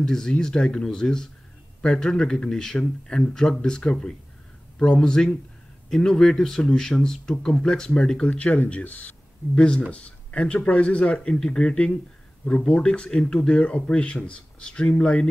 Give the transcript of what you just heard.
Disease diagnosis, pattern recognition, and drug discovery, promising innovative solutions to complex medical challenges. Business. Enterprises are integrating robotics into their operations, streamlining